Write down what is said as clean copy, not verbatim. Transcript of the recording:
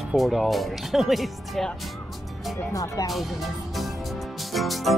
$4. At least, yeah. If not thousands.